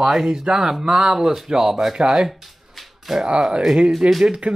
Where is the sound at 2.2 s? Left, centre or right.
Centre.